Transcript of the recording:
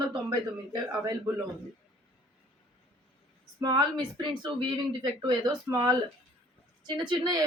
99 అవైలబుల్లో ఉంది. Small misprints, weaving defect, ఏదో స్మాల్ చిన్న చిన్న.